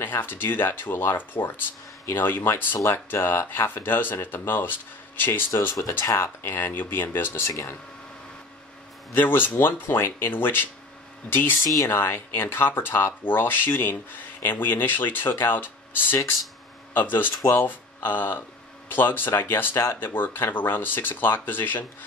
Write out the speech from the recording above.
To have to do that to a lot of ports. You know, you might select half a dozen at the most, chase those with a tap, and you'll be in business again. There was one point in which DC and I and Coppertop were all shooting, and we initially took out 6 of those 12 plugs that I guessed at that were kind of around the 6 o'clock position.